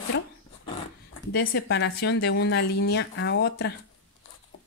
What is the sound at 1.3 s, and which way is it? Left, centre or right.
Speech, left.